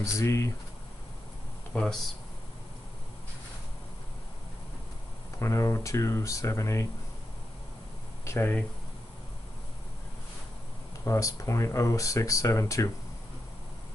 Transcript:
Z plus 0.0278 K plus 0.0672.